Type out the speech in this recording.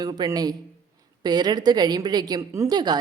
പെണ്ണേ, പേരെടുത്ത് കഴിയുമ്പോഴേക്കും എന്റെ.